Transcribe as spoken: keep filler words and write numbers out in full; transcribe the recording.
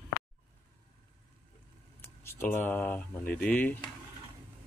Setelah mendidih,